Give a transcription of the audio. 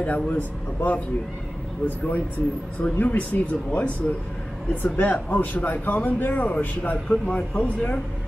That was above you was going to, so you receive the voice, so it's a bet. Oh, should I comment there or should I put my post there?